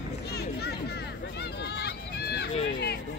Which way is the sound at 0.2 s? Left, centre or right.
Left.